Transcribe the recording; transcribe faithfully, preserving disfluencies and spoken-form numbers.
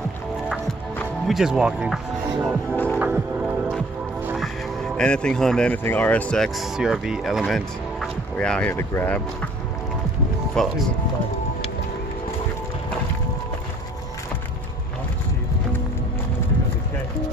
We just walking. Anything Honda, anything R S X, C R V, Element, we out here to grab. Follow us.